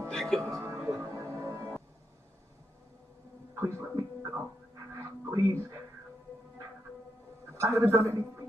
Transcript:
Ridiculous. Please let me go. Please. I haven't done anything.